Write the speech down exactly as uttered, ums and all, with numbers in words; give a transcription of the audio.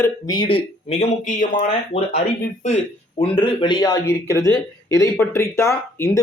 வீடு மிக முக்கியமான ஒரு அறிவிப்பு ஒன்று வெளியாகி இருக்கிறது. இதை பற்றித்தான் இந்த.